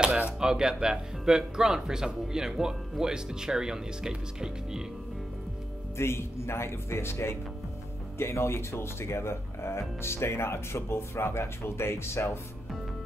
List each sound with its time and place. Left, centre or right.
0.0 s speech: centre
5.9 s speech: left